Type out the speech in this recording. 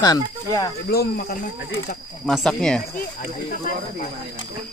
Kan? Ya, belum makan masaknya.